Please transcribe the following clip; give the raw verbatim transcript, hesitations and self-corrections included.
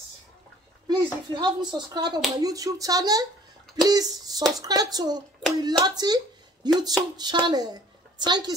Please, if you haven't subscribed on my YouTube channel, please subscribe to Queen Lati YouTube channel. Thank you.